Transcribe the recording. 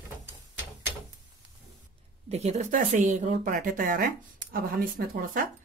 देखिए दोस्तों, ऐसे ही एक रोल पराठे तैयार हैं। अब हम इसमें थोड़ा सा